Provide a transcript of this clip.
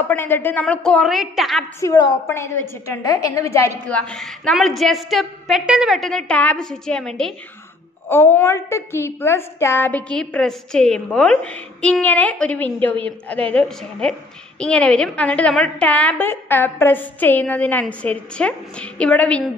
Open ചെയ്തിട്ട് നമ്മൾ കുറേ ടാബ്സ് ഇവിടെ ഓപ്പൺ ചെയ്ത് വെച്ചിട്ടുണ്ട് എന്ന് വിചാരിക്കുക. നമ്മൾ ജസ്റ്റ് പെട്ടെന്ന് പെട്ടെന്ന് ടാബ് സ്വിച്ച് ചെയ്യാൻ വേണ്ടി Alt key plus tab key press ചെയ്യുമ്പോൾ ഇങ്ങനെ ഒരു വിൻഡോ വരും. അതായത് ഒരു സെക്കൻഡ്, ഇങ്ങനെ വരും. എന്നിട്ട് നമ്മൾ ടാബ് പ്രസ് ചെയ്യുന്നതിനനുസരിച്ച് ഇവിടെ വിൻഡോ.